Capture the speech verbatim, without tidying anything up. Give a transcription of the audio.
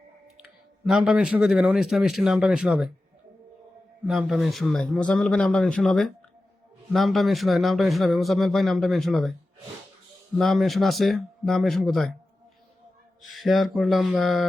নামটা মেনশন করে দিবেন। অনিস্তা মিষ্টির নামটা মেনশন হবে। নামটা মেনশন নাই। মোজাম্মেল ভাই, নামটা মেনশন হবে, নামটা মেনশন হবে, নামটা মেনশন হবে। মোজাম্মেল ভাই, নামটা মেনশন হবে। নাম মেনশন আছে। নাম মেনশন কোথায়? শেয়ার করলাম।